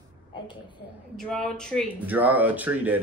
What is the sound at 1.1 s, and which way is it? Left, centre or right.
Speech, centre.